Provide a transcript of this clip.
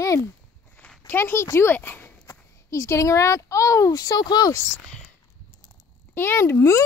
In. Can he do it? He's getting around. Oh, so close. And